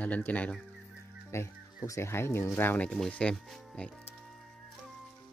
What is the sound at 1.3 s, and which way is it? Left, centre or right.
Speech, left.